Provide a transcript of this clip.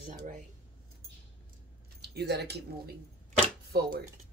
Not right. You got to keep moving forward.